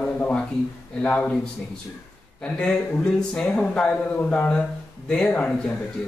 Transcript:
മാനദണ്ഡമാക്കി എല്ലാവരെയും സ്നേഹിച്ചു. തന്റെ ഉള്ളിൽ സ്നേഹം ഉണ്ടായിരുന്നത് കൊണ്ടാണ് ദയ കാണിക്കാൻ പറ്റിയത്.